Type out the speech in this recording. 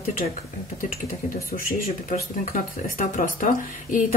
Patyczki takie do sushi, żeby po prostu ten knot stał prosto. I to